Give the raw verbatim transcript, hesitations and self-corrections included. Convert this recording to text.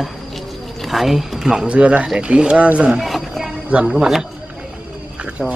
Thái mỏng dưa ra để tí nữa dầm dầm các bạn nhé. Cho.